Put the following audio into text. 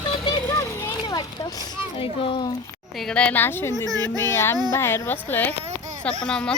ऐको, तिकडे आहे ना अश्विन दीदी, मी, आम्ही बाहेर बसलोय. सपना.